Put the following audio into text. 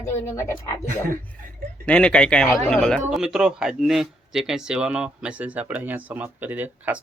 એને માટે થાકી જાઉં. નહીં નહીં, કાંઈ કાંઈ વાંધો નહીં, ભલે. તો મિત્રો, આજને જે કંઈ સેવાનો મેસેજ આપણે અહીંયા સમાપ્ત કરી દે. ખાસ.